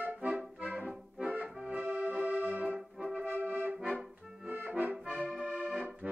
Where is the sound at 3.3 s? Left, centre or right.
Right.